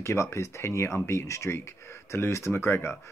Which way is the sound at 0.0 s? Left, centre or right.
Left.